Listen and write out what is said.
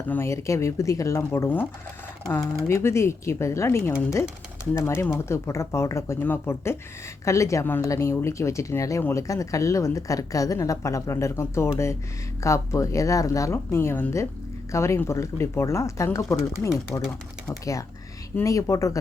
நம்ம இயற்கையாக விபூதிகள்லாம் போடுவோம். விபூதிக்கு பதிலாக நீங்கள் வந்து இந்த மாதிரி முகத்துக்கு போடுற பவுடரை கொஞ்சமாக போட்டு கல் ஜாமானில் நீங்கள் உலுக்கி வச்சிட்டினாலே உங்களுக்கு அந்த கல் வந்து கருக்காது, நல்லா பளபளன்னு இருக்கும். தோடு, காப்பு எதாக இருந்தாலும் நீங்கள் வந்து கவரிங் பொருளுக்கு இப்படி போடலாம், தங்க பொருளுக்கும் நீங்கள் போடலாம். ஓகே, இன்றைக்கி போட்டிருக்கிற.